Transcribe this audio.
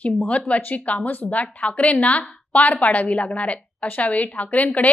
ही महत्वाची कामं सुद्धा ठाकरेंना पार पाडावी लागणार आहेत. अशा वेळी ठाकरेंकडे